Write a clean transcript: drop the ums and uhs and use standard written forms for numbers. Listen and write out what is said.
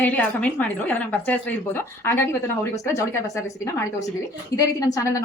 ಹೇಳಿ ಕಮೆಂಟ್ ಮಾಡಿದ್ರು. ಯಾರೋ ನಮ್ಮ ಪರಿಚಯ ಹತ್ರ ಇರ್ಬೋದು. ಹಾಗಾಗಿ ಇವತ್ತು ನಾವು ಅವರಿಗೋಸ್ಕರ ಜವಳಿಕಾಯಿ ಬಸ್ಸಾರು ರೆಸಿಪಿನ ಮಾಡಿ ತೋರಿಸಿದೀವಿ. ಇದೇ ರೀತಿ ನನ್ನ ಚಾನಲ್.